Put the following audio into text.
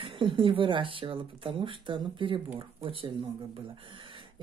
Не выращивала, потому что, ну, перебор, очень много было.